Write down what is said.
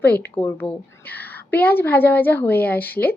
Wait করব। পেঁয়াজ ভাজা ভাজা হয়ে আসলে।